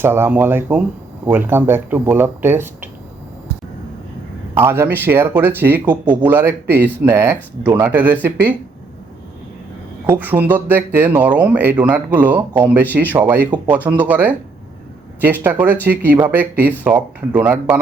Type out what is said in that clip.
আসসালামু আলাইকুম, welcome back to Bowl of Taste. আজ আমি শেয়ার করেছি খুব পপুলার একটি স্ন্যাক্স ডোনাটের রেসিপি। খুব সুন্দর দেখতে নরম এই ডোনাটগুলো কম বেশি সবাই খুব পছন্দ করে। চেষ্টা করেছি কিভাবে একটি সফট ডোনাট বানা।